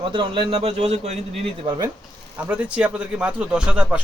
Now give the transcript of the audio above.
আমাদের online number যোগাযোগ করে কিন্তু নিয়ে নিতে পারবেন। আমরা দিচ্ছি আপনাদেরকে মাত্র 10,500।